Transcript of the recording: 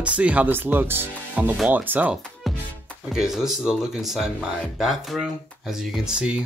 Let's see how this looks on the wall itself. Okay, so this is a look inside my bathroom. As you can see,